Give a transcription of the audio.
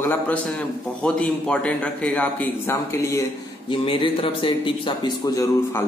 अगला प्रश्न बहुत ही इंपॉर्टेंट रखेगा आपके एग्जाम के लिए, ये मेरे तरफ से टिप्स, आप इसको जरूर फॉलो।